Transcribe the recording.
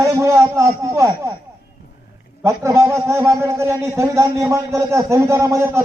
आपलं अस्तित्व आहे. डॉक्टर बाबासाहेब आंबेडकर यांनी संविधान निर्माण केलं. त्या संविधानामध्ये.